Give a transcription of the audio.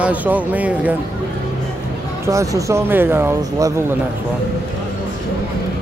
Try to sort me again. Try to sort me again, I'll just level the next one.